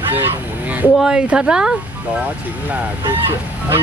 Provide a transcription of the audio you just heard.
Dê con muốn nghe. Ui, thật á? Đó chính là câu chuyện.